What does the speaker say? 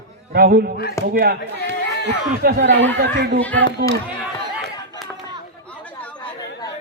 राहुल, बघूया, उत्कृष्ट असा राहुलचा चेंडू, परंतु.